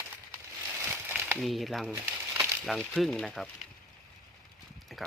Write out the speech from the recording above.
มีรังผึ้งนะครับ